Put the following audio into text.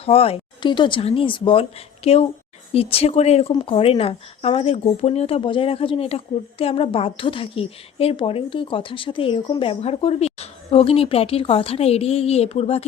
হয়? তুই তো জানিস বল, কেউ ইচ্ছে করে এরকম করে না। আমাদের গোপনীয়তা বজায় রাখার জন্য এটা করতে আমরা বাধ্য থাকি। এরপরেও তুই কথার সাথে এরকম ব্যবহার করবি? অগ্নি প্র্যাটির কথাটা এড়িয়ে গিয়ে পূর্বাকে।